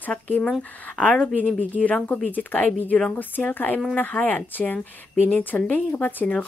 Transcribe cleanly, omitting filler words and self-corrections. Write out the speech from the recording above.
Dakchakeming aro bini video-rangko visit ka·e, video-rangko share ka·emingna hai an·ching bini chonbegipa channel.